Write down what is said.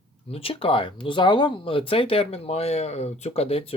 Ну, чекаємо. Ну, загалом цей термін має цю каденцію.